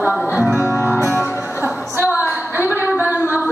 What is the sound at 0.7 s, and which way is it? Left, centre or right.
Music, left.